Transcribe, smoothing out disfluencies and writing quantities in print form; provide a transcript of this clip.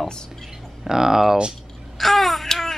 Oh.